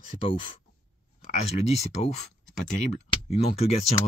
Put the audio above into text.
C'est pas ouf. Ah, je le dis, c'est pas ouf. C'est pas terrible. Il manque que Gatien.